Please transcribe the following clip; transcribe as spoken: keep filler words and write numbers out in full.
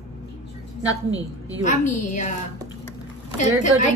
Not me. You. Ah, me, yeah. Can, can You're good. I